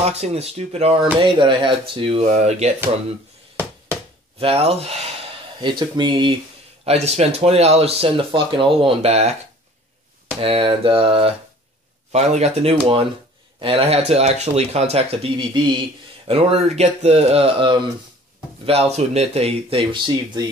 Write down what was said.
Unboxing the stupid RMA that I had to get from Val. It took me, I had to spend $20 to send the fucking old one back, and finally got the new one. And I had to actually contact the BBB in order to get the Val to admit they received the